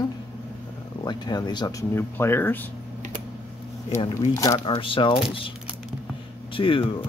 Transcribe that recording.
I'd like to hand these out to new players. And we got ourselves two.